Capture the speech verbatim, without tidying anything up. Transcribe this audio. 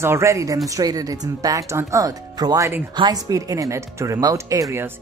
Already demonstrated its impact on Earth, providing high-speed internet to remote areas.